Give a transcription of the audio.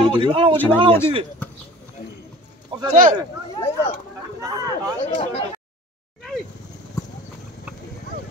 Etu bi janai di ase.